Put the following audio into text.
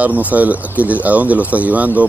No sabe a dónde lo estás llevando.